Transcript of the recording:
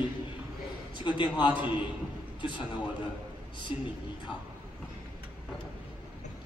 这个电话亭就成了我的心灵依靠。